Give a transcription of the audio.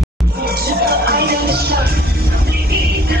适合爱的。